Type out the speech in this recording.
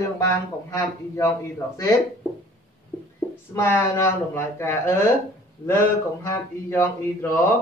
យើងបានកំហាប់អ៊ីយ៉ុងអ៊ីដ្រុកស៊ីតស្មើនឹងតម្លៃ Ke លើកំហាប់អ៊ីយ៉ុងអ៊ីដ្រូ។